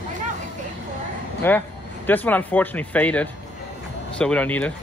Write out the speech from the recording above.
Why not? We paid for it. Yeah. This one unfortunately faded, so we don't need it.